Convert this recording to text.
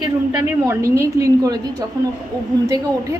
রুমটা আমি মর্নিংয়েই ক্লিন করে দিই, যখন ও ঘুম থেকে ওঠে।